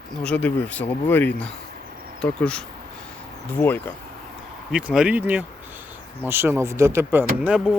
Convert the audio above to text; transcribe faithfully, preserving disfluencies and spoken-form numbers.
Вже дивився, лобове рідне. Також двойка. Вікна рідні, машина в Д Т П не була.